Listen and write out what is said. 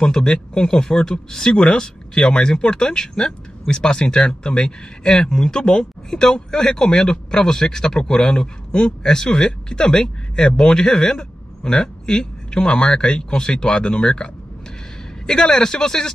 ponto B com conforto, segurança, que é o mais importante, né? O espaço interno também é muito bom. Então eu recomendo para você que está procurando um SUV que também é bom de revenda, né? E de uma marca aí conceituada no mercado. E galera, se vocês